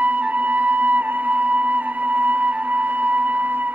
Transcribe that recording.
(no speech)